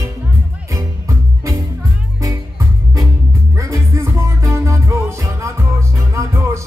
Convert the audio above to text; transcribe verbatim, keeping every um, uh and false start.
Well, this is more than an ocean, an ocean, an ocean.